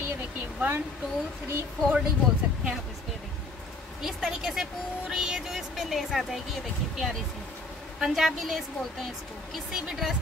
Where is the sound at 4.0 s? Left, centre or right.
Centre.